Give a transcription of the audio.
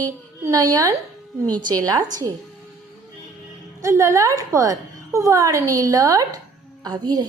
નયન મીચેલા છે. લલાટ પર વાળની લટ આવી રહી.